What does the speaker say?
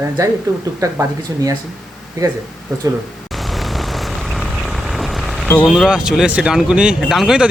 যাই একটু টুকটাক বাজি কিছু নিয়ে আসি, ঠিক আছে? তো চলুন। তো বন্ধুরা চলে এসেছি ডানকুনি। ডানকুনি তো।